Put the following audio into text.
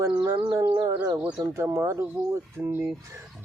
నన్నల్లారా వసంత మార్పు వచ్చింది.